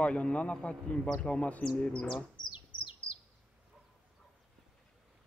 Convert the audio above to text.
Trabalhando lá na parte de embaixo, lá o marceneiro lá.